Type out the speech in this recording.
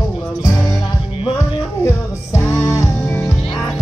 I'm money on the other side.